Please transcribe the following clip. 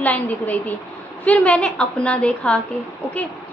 Line दिख रही थी। फिर मैंने अपना देखा आके, ओके।